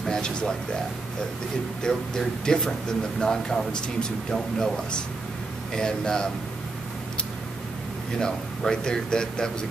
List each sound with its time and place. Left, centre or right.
0.1 s speech: centre
1.8 s speech: centre
8.2 s speech: centre